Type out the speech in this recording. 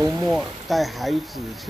末带孩子去。